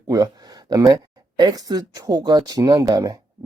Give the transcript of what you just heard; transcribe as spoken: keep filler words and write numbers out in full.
했고요. 그 다음에 엑스초가 지난 다음에.